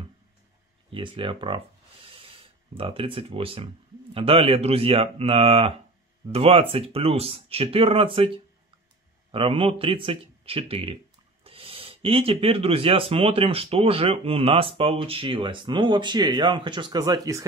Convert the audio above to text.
Если я прав. Да, 38. Далее, друзья, на 20 плюс 14 равно 34. И теперь, друзья, смотрим, что же у нас получилось. Ну, вообще, я вам хочу сказать,